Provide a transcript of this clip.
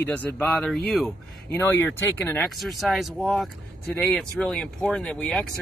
Does it bother you? You know, you're taking an exercise walk. Today it's really important that we exercise.